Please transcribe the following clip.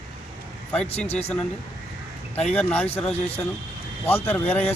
Fight scene చేశానండి. Tiger Nageswararao చేశాను, వాల్తేరు వీరయ్య.